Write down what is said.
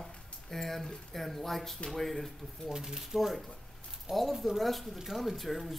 and likes the way it has performed historically. All of the rest of the commentary was